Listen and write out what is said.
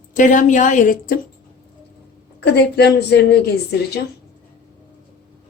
Tereyağı erittim. Kadayıfların üzerine gezdireceğim.